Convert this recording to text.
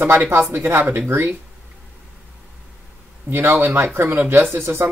Somebody possibly could have a degree, you know, in like criminal justice or something.